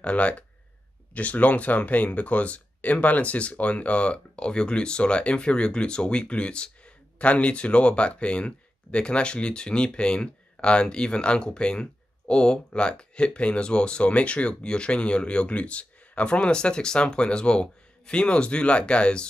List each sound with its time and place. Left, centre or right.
0.0 s speech: left